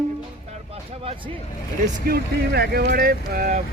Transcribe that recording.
এবং তার পাশাপাশি রেস্কিউ টিম একেবারে।